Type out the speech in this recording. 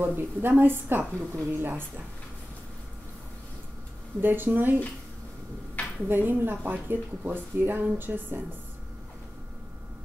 Vorbit, dar mai scap lucrurile astea. Deci noi venim la pachet cu postirea în ce sens?